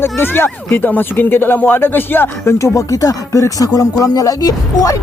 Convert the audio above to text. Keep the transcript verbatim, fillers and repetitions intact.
Guys ya. Kita masukin ke dalam wadah guys ya. Dan coba kita periksa kolam-kolamnya lagi. Wadidaw.